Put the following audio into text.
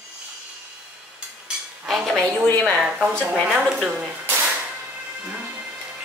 Ăn cho mẹ vui đi mà, công sức mẹ nấu nước đường nè.